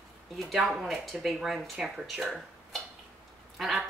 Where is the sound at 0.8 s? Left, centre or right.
Centre.